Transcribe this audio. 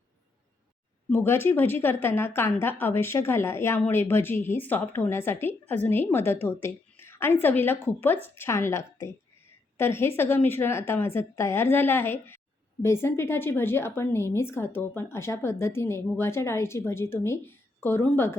मुगाची भजी करताना कांदा अवश्य घाला, यामुळे भजी ही सॉफ्ट होण्यासाठी अजूनही मदत होते आणि चवीला खूपच छान लागते. तर हे सगळं मिश्रण आता माझं तयार झालं आहे. बेसन पिठाची भजी आपण नेहमीच खातो, पण अशा पद्धतीने मुगाच्या डाळीची भजी तुम्ही करून बघा.